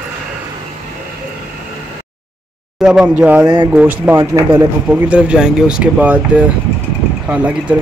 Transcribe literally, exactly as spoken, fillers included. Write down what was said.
अब हम जा रहे हैं गोश्त बांटने, पहले फुप्पो की तरफ जाएंगे, उसके बाद खाला की तरफ।